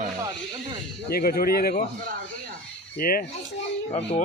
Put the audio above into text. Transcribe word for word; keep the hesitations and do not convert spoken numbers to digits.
ये कचौड़ी है देखो ये अब तो।